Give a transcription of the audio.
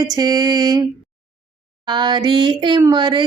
છે. તારી એ.